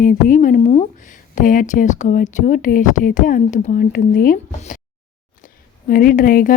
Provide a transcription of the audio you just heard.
అనేది మనము తయారు చేసుకోవచ్చు. టేస్ట్ అయితే అంత బాగుంటుంది. మరి డ్రైగా.